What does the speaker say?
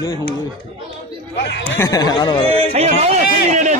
Ano.